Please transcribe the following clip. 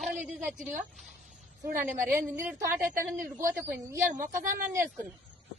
ఇది చచ్చినాయో చూడండి. మరి ఏంది, నీరు తోట ఎత్తాను, నీరు పోతే పోయింది. ఇవాళ మొక్కజొన్న వేసుకున్నా.